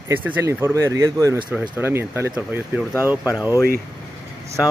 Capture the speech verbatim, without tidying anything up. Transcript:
Este es el informe de riesgo de nuestro gestor ambiental Héctor Fabio Espino Hurtado para hoy, sábado.